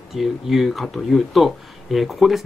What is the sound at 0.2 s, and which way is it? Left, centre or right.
Speech, centre.